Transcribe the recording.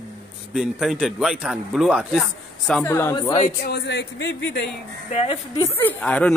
been painted white and blue, at least some blue and white. I was like, maybe they're FDC. I don't